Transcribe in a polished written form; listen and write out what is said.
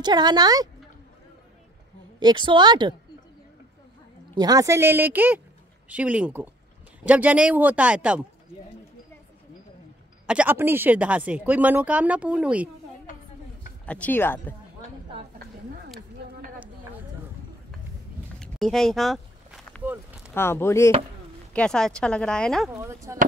चढ़ाना है 108 यहाँ से ले लेके शिवलिंग को, जब जनेऊ होता है तब। अच्छा, अपनी श्रद्धा से कोई मनोकामना पूर्ण हुई, अच्छी बात है। यहाँ हाँ बोलिए, कैसा अच्छा लग रहा है ना?